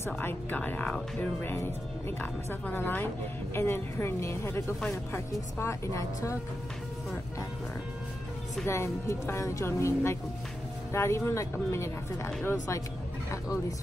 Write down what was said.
So I got out and ran and got myself on the line, and then Hernan had to go find a parking spot, and that took forever. So then he finally joined me, like not even like a minute after that. It was like at least